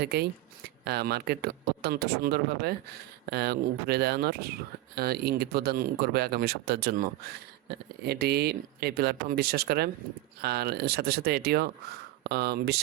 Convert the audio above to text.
থেকেই মার্কেট অত্যন্ত সুন্দরভাবে ঘুরে দাঁড়ানোর ইঙ্গিত প্রদান করবে আগামী সপ্তাহের জন্য। এটি এই প্ল্যাটফর্ম বিশ্বাস করে, আর সাথে সাথে এটিও বিশ্বাস।